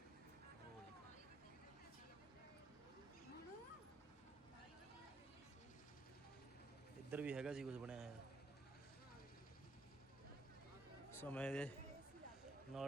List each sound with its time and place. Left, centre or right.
7.1 s a man's voice: centre
11.1 s a man's voice: centre
12.7 s a man's voice: centre